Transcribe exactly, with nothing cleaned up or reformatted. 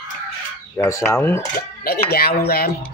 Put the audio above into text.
Rau sống. Lấy cái dao luôn em.